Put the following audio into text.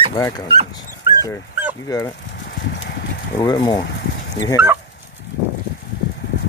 Back onions. Right there. You got it. A little bit more. You have it.